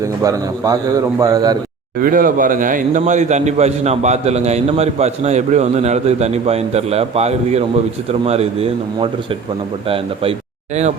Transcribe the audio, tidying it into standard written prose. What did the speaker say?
பாருங்கள், பார்க்கவே ரொம்ப அழகாக இருக்குது. வீடியோவில் பாருங்கள், இந்த மாதிரி தண்ணி பாய்ச்சி நான் பார்த்தலைங்க. இந்த மாதிரி பாய்ச்சினா எப்படி வந்து நிலத்துக்கு தண்ணி பாயின்னு தெரில. பார்க்குறதுக்கே ரொம்ப விசித்திரமாக இருக்குது. இந்த மோட்டர் செட் பண்ணப்பட்ட இந்த பைப்.